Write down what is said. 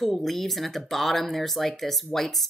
Cool leaves, and at the bottom there's like this white